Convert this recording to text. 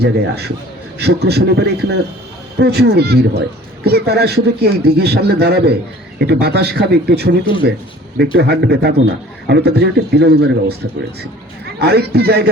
জায়গায় আসুক। শুক্র শনিবারে এখানে প্রচুর ভিড় হয়, কিন্তু তারা শুধু কি এই দিঘির সামনে দাঁড়াবে, একটু বাতাস খাবে, একটু ছবি তুলবে, একটু হাঁটবে, তা তো না। আমরা তাদের জন্য একটু বিনোদনের ব্যবস্থা করেছি। আরেকটি জায়গা।